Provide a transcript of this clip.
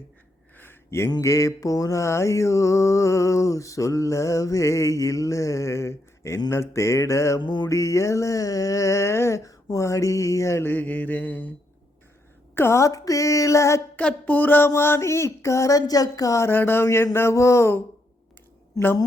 எங்கே போனாயோ சொல்லவே இல்லை, என்னால் தேட முடியல, வாடி அழுகிறேன். காத்துல கற்பூரமானி கரைஞ்ச காரணம் என்னவோ. நம்ம.